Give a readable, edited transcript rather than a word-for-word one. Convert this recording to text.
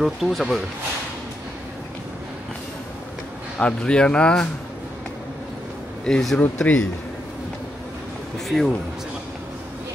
A02 siapa? Adriana. A03 Perfume.